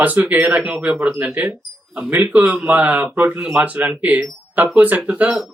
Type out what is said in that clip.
పశువుకి ఏ రకంగా ఉపయోగపడుతుందంటే milk protein మార్చడానికి తక్కువ శక్తితో.